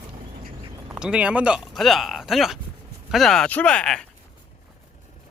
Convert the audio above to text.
뚱땡이 한 번 더 가자. 다녀와. 가자. 출발.